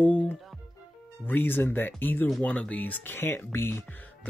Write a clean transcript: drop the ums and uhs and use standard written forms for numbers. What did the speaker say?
Reason that either one of these can't be the